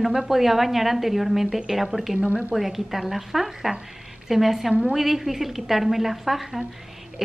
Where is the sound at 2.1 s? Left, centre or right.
Right.